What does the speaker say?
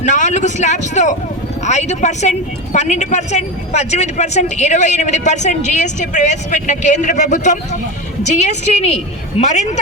4 స్లాబ్స్తో 5%, 12%, 18%, 28% GST ప్రవేశపెట్టిన కేంద్ర ప్రభుత్వం జీఎస్టీని మరింత